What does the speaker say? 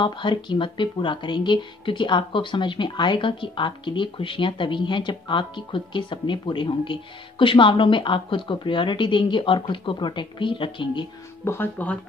आप हर कीमत पे पूरा करेंगे, क्योंकि आपको अब समझ में आएगा कि आपके लिए खुशियां तभी हैं जब आपकी खुद के सपने पूरे होंगे। कुछ मामलों में आप खुद को प्रायोरिटी देंगे और खुद को प्रोटेक्ट भी रखेंगे। बहुत बहुत।